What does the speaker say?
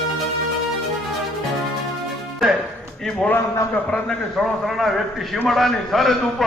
એ ભોળાનાથ નામે પ્રાર્થના કે સણોસરાના વ્યક્તિ સીમાડાની સરહદ ઉપર.